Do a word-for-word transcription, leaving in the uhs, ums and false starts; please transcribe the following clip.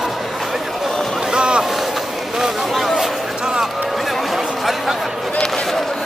간다. 간다. 괜찮아. 그냥 다리.